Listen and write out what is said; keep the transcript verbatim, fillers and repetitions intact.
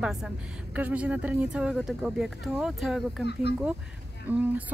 Basen. W każdym razie na terenie całego tego obiektu, całego kempingu mm, są